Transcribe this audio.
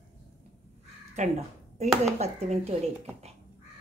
കണ്ടോ, ഇതൊരു 10 മിനിറ്റ് ഇവിടെ ഇരിക്കട്ടെ.